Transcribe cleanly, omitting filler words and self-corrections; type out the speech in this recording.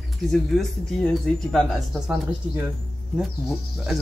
Diese Würste, die ihr seht, die waren, also das waren richtige, ne? Also.